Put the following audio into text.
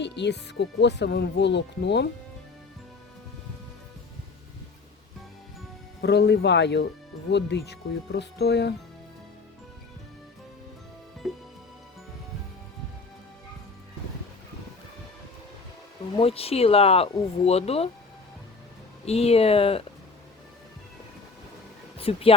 Із кокосовим волокном проливаю водичкою простою. Вмочила у воду і цю